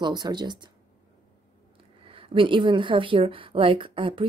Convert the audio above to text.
Closer just. We even have here like a pretty